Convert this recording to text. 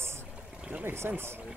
That makes sense.